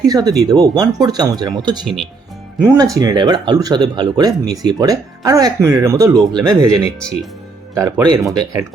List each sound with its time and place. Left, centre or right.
0.0 s speech: centre